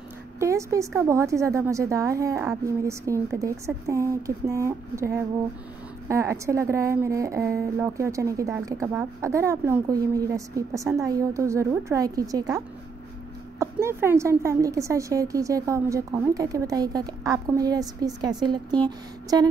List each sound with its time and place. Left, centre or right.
0.4 s a woman's voice: centre